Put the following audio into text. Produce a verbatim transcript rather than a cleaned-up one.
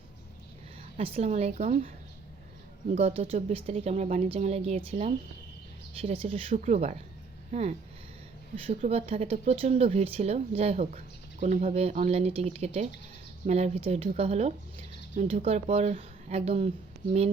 আসসালামু আলাইকুম। গত চব্বিশ তারিখ আমরা বাণিজ্য মেলায় গিয়েছিলাম, সেটা ছিল শুক্রবার। হ্যাঁ, শুক্রবার থাকে তো প্রচণ্ড ভিড় ছিল। যাই হোক, কোনোভাবে অনলাইনে টিকিট কেটে মেলার ভিতরে ঢোকা হলো। ঢোকার পর একদম মেন।